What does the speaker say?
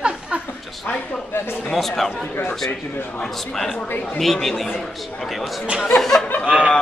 Just the most powerful person on this planet, maybe in the universe. Okay, let's.